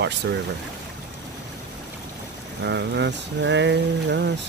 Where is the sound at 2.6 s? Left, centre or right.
Right.